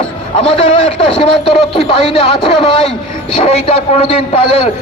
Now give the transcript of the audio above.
আমাদেরও একটা সীমান্তরক্ষী বাহিনী আছে ভাই, সেইটা কোনোদিন তাদের।